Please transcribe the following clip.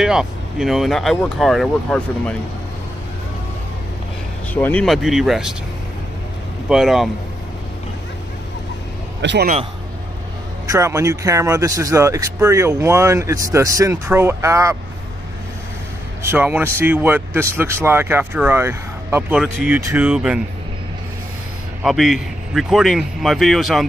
Off, you know, and I work hard. I work hard for the money. So I need my beauty rest. But I just want to try out my new camera. This is the Xperia 1. It's the CinePro app. So I want to see what this looks like after I upload it to YouTube, and I'll be recording my videos on